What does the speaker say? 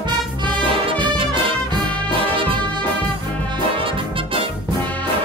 (no speech)